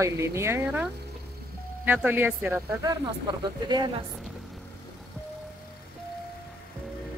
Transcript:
Linija yra. Netoliese yra tavernos, parduotuvėlės.